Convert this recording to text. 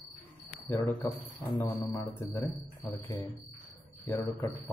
2 cup ಅನ್ನವನ್ನು ಮಾಡುತ್ತಿದ್ದರೆ ಅದಕ್ಕೆ 2 ಕಪ್.